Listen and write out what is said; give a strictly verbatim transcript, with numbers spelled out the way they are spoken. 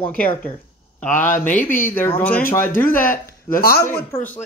One character. Uh, maybe they're going to try to do that. Let's see. I would personally.